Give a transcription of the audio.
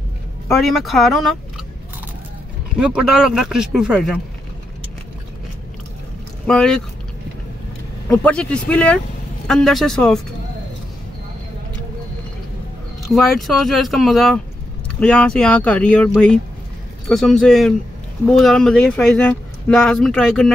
और ये मैं खा रहा हूँ ना, ये पता लग रहा है क्रिस्पी फ्राइज है। और एक ऊपर से क्रिस्पी लेयर, अंदर से soft. White sauce जो है इसका मज़ा यहाँ से यहाँ कर रही है। और भाई कसम से बहुत ज़्यादा मज़े के फ्राइज़ हैं, लाजमी ट्राई करना।